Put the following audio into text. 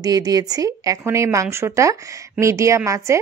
দিয়ে দিয়েছি। এখন এই মাংসটা মিডিয়াম আঁচে।